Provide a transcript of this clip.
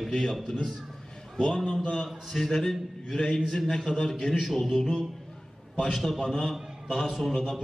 Yaptınız. Bu anlamda sizlerin yüreğinizin ne kadar geniş olduğunu başta bana, daha sonra da bu